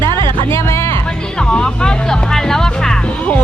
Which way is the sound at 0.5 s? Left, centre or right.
Left.